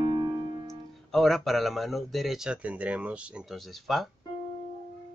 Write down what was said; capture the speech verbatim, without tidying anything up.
Ahora para la mano derecha tendremos entonces Fa,